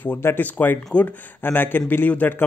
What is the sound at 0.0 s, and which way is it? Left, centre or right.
Speech, left.